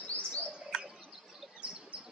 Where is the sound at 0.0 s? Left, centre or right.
Left.